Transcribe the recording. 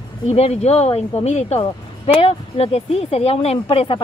Y ver yo en comida y todo. Pero lo que sí sería una empresa.